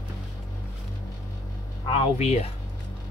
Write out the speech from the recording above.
RV 啊。